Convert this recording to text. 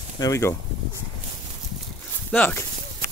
There we go. Look.